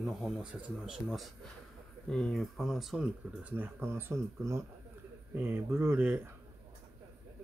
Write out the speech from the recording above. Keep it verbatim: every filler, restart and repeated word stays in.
の方の説明をします。えー、パナソニックですね。パナソニックの、えー、ブルーレイ。